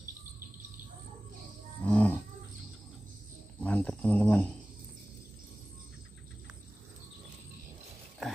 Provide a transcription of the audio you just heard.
Mantap teman-teman.